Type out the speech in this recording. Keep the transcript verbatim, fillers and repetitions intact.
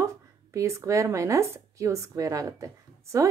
P square minus Q square ಆಗುತ್ತೆ. So.